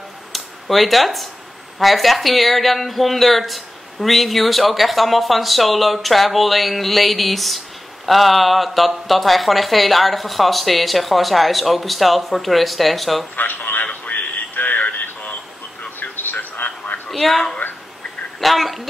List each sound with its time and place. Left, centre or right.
0.3 s speech: centre
14.0 s a sound: left
17.1 s speech: centre